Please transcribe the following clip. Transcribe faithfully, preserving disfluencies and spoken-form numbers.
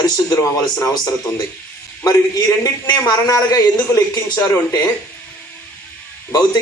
పరిశుద్ధులం అవ్వాల్సిన అవసరం ఉంది. మరి ఈ రెండింటినే మరణాలుగా ఎందుకు లెక్కించారు అంటే, భౌతిక.